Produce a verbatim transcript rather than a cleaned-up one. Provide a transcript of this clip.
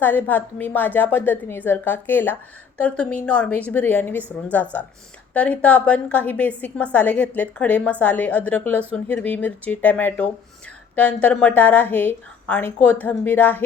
मसाले भात तुम्ही माझ्या पद्धतीने जर का केला तर तुम्ही नॉनव्हेज बिर्याणी विसरून जाचाल. तर इथं आपण काही बेसिक मसाले घेतलेत, खडे मसाले, अद्रक, लसूण, हिरवी मिरची, टमॅटो, त्यानंतर मटार आहे आणि कोथिंबीर आहे.